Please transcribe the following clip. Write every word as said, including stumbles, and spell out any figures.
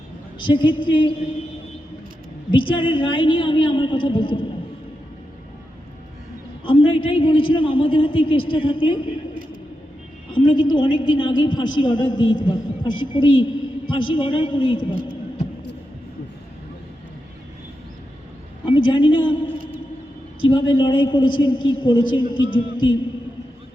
সেক্ষেত্রে বিচারের রায় নিয়ে আমি আমার কথা বলতে পারব। আমরা এটাই বলেছিলাম, আমাদের হাতে এই কেসটা থাকলে আমরা কিন্তু অনেক দিন আগেই ফাঁসির অর্ডার দিয়ে দিতে পারতাম, ফাঁসি করেই ফাঁসির অর্ডার করে দিতে পারতাম। আমি জানি না কিভাবে লড়াই করেছেন, কি করেছেন, কি যুক্তি।